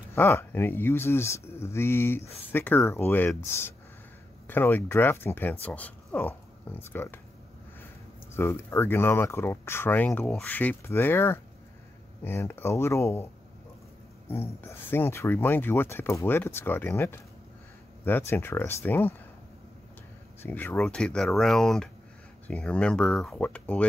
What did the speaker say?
Ah, and it uses the thicker leads, kind of like drafting pencils. Oh, and it's got so the ergonomic little triangle shape there, and a little thing to remind you what type of lead it's got in it. That's interesting. So you can just rotate that around so you can remember what lead.